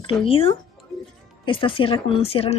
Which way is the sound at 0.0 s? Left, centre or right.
Centre.